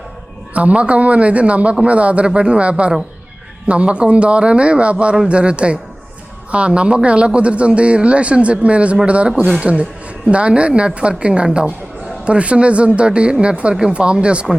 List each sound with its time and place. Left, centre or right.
0.5 s a man's voice: right